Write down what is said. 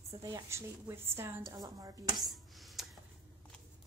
So they actually withstand a lot more abuse.